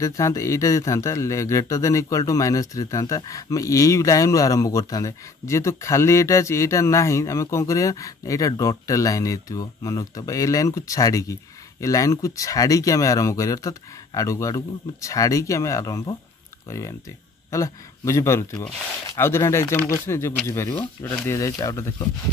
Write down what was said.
ଥାନ୍ତା, ଏଇଟା ଯଦି ଥାନ୍ତା, greater than equal to -3 ଥାନ୍ତା, ଆମେ ଏଇ ଲାଇନ୍ରୁ ଆରମ୍ଭ କରିଥାନ୍ତେ। ଯେହେତୁ ଖାଲି ଏଇଟା ଅଛି, ଏଇଟା ନାହିଁ, ଆମେ କ'ଣ କରିବା? ଏଇଟା ଡଟେଡ୍ ଲାଇନ୍ ହେଇଥିବ, ମନେ ରଖିଥିବ। ଏଇ ଲାଇନ୍କୁ ଛାଡ଼ିକି ଆମେ ଆରମ୍ଭ କରିବା, ଅର୍ଥାତ୍ ଆଡ଼କୁ ଆଡ଼କୁ ଛାଡ଼ିକି ଆମେ ଆରମ୍ଭ କରିବା ଏମିତି। ହେଲା, ବୁଝିପାରୁଥିବ। ଆଉ ଦୁଇଟା ଏକ୍ଜାମ୍ପଲ୍ କ୍ୱେଶ୍ଚନ୍ ନିଜେ ବୁଝିପାରିବ, ଯେଉଁଟା ଦିଆଯାଇଛି। ଆଉ ଗୋଟେ ଦେଖ।